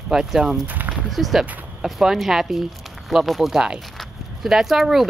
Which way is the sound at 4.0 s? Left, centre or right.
Centre.